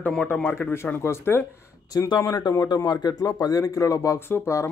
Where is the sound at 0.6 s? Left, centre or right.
Left.